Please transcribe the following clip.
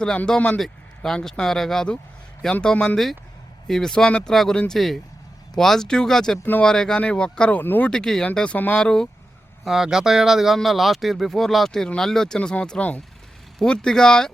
ఎంతోమంది, రామకృష్ణ గారే కాదు, ఎంతోమంది ఈ విశ్వామిత్ర గురించి పాజిటివ్గా చెప్పిన వారే కానీ ఒక్కరు నూటికి అంటే సుమారు గత ఏడాది కన్నా last year, before last year నల్లి వచ్చిన సంవత్సరం పూర్తిగా.